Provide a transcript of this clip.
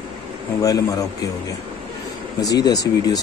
Mobile हमारा okay हो गया। मज़ीद ऐसी वीडियोस।